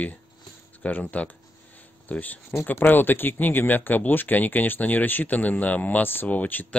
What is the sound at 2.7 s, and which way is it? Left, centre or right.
Speech, left.